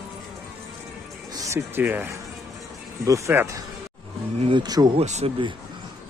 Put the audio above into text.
Сіті. Буфет. Нічого собі.